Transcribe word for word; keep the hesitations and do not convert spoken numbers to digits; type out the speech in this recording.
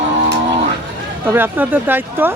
তবে আপনাদের দায়িত্ব।